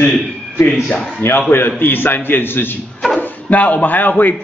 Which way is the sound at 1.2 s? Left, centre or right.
Left.